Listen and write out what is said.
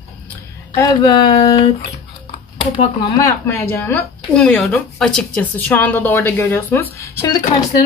Evet. Topaklanma yapmayacağını umuyorum açıkçası. Şu anda da orada görüyorsunuz. Şimdi kaşlarımı